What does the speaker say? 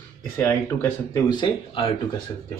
इसे I2 कह सकते हो, इसे R2 कह सकते हो।